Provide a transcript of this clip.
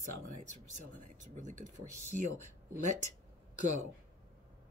Selenite's really good for heal. Let go.